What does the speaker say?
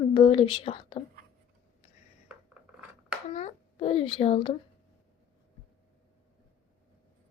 Böyle bir şey aldım. Sonra böyle bir şey aldım.